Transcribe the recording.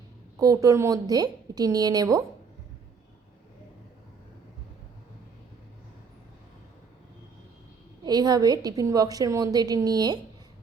কৌটোর মধ্যে এটি নিয়ে নেব। এইভাবে টিফিন বক্সের মধ্যে এটি নিয়ে।